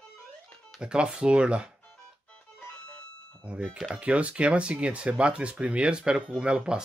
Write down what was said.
Daquela flor lá. Vamos ver aqui. Aqui é o esquema seguinte: você bate nesse primeiro, espera o cogumelo passar.